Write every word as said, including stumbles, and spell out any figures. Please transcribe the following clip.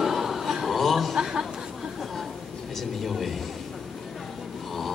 哦，还是没有哎。好。